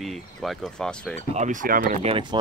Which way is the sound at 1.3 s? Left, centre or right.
Right.